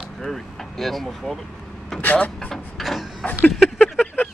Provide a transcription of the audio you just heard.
Kirby. Yes. Homophobic? Huh?